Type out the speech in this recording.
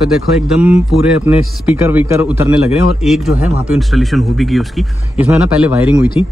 तो देखो एकदम पूरे अपने स्पीकर वीकर उतरने लग रहे हैं, और एक जो है वहाँ पे इंस्टॉलेशन हो भी गई उसकी। इसमें ना पहले वायरिंग हुई थी।